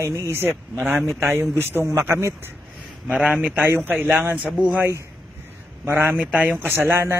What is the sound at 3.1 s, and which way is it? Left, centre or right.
Speech, centre.